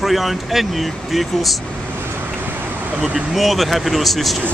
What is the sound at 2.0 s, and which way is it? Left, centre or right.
Vehicle, right.